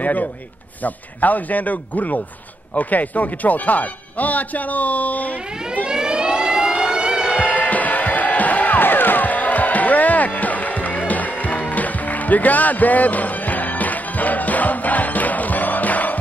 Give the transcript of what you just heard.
Idea. No. Alexander Godunov. Okay, still in control. Todd. Channel. Rick! You're gone, babe.